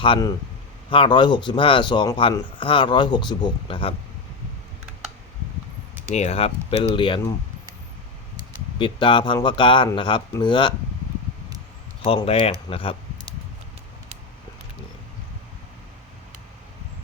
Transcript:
2565 2566 นะครับ นี่นะครับเป็นเหรียญ ปิดตาพังพระการนะครับ เนื้อ ทองแดงนะครับ